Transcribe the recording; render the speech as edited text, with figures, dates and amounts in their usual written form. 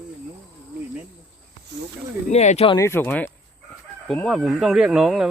ลุยเม็ด เนี่ยไอ้ช่อนี้สุกไหม ผมว่าผมต้องเรียกน้องแล้ว